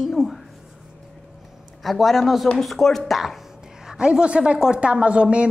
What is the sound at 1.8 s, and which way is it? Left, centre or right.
Speech, centre.